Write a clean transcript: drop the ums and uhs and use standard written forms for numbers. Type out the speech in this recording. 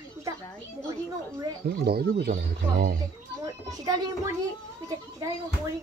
いた森の上。うん、大丈夫じゃないかな。左森見て、左の森。